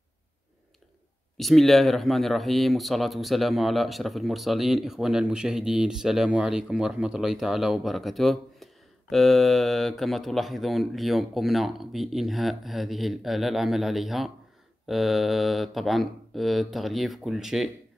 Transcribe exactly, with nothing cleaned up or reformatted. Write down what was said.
بسم الله الرحمن الرحيم، والصلاة والسلام على أشرف المرسلين. إخواننا المشاهدين، السلام عليكم ورحمة الله تعالى وبركاته. آه كما تلاحظون اليوم قمنا بإنهاء هذه الآلة، العمل عليها، آه طبعا آه تغليف كل شيء.